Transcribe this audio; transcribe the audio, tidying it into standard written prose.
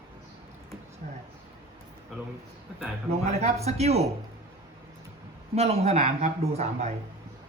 ใช่ เอาลงก็จ่าย ลงมาเลยครับ skill เมื่อลงสนามครับดูสามใบ